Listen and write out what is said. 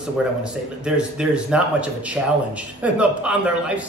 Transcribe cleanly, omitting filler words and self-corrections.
The word I want to say? There's not much of a challenge upon their lifestyle.